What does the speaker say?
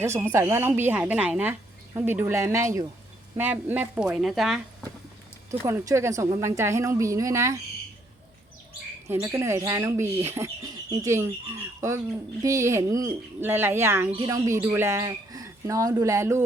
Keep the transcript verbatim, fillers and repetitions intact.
จะสงสัยว่าน้องบีหายไปไหนนะ น้องบีดูแลแม่อยู่ แม่แม่ป่วยนะจ๊ะ ทุกคนช่วยกันส่งกำลังใจให้น้องบีด้วยนะ เห็นแล้วก็เหนื่อยแทนน้องบี จริงๆเพราะพี่เห็นหลาย ๆ อย่างที่น้องบีดูแล น้องดูแลลูก